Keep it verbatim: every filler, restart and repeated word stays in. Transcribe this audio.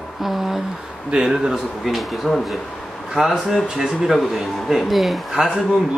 아, 근데 예를 들어서 고객님께서 이제 가습, 제습이라고 되어 있는데 네. 가습은 물